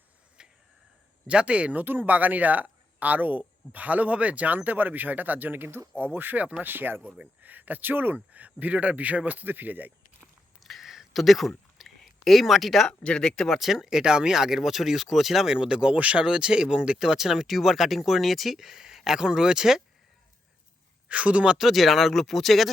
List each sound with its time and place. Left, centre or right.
0.4 s a sound: centre
1.3 s speech: centre
1.8 s speech: right
10.6 s a sound: centre
12.9 s speech: centre
13.5 s speech: centre
15.5 s speech: centre
21.1 s speech: right
21.6 s speech: centre